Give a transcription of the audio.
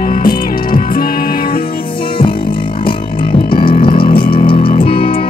(no speech)